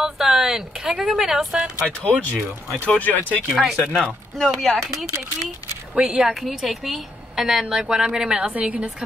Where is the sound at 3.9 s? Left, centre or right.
Centre.